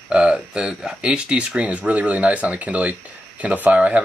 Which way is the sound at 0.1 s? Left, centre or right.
Centre.